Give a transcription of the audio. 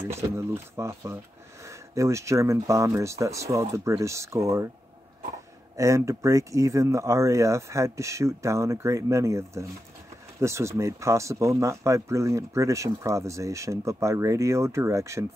And the Luftwaffe. It was German bombers that swelled the British score, and to break even, the RAF had to shoot down a great many of them. This was made possible not by brilliant British improvisation, but by radio direction.